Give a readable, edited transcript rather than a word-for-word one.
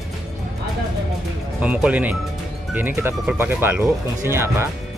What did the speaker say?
Memukul ini. Ini kita pukul pakai palu, fungsinya apa?